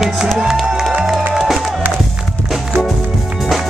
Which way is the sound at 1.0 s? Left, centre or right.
Centre.